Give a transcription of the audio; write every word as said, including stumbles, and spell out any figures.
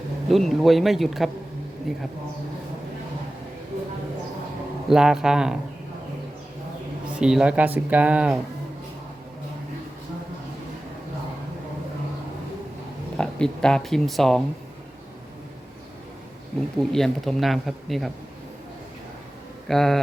รุ่นรวยไม่หยุดครับนี่ครับ ราคา สี่ร้อยเก้าสิบเก้า พระปิดตาพิมพ์สอง หลวงปู่เอี่ยมปฐมนามครับนี่ครับ ก็